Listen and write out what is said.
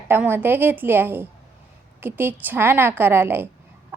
ताटामध्ये घेतली आहे. किती छान आकार आलाय.